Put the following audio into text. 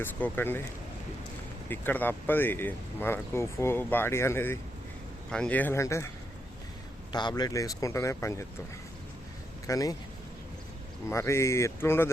వేసుకోకండి. ఇక్కడ తప్పది మనకు బాడీ అనేది పని చేయాలంటే టాబ్లెట్లు వేసుకుంటూనే పనిచేస్తాం. కానీ మరి ఎట్లుండదు.